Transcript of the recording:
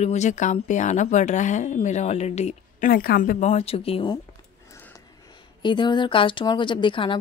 मुझे काम पे आना पड़ रहा है, मेरा ऑलरेडी मैं काम पे पहुंच चुकी हूँ। इधर उधर कस्टमर को जब दिखाना।